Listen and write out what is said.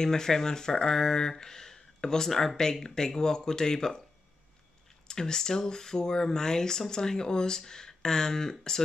Me and my friend went for our, it wasn't our big, big walk we do, but it was still 4 miles something, I think it was. So.